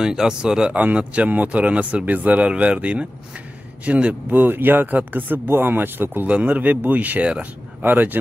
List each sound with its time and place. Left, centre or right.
0.0 s speech: centre
4.3 s speech: right
6.2 s speech: right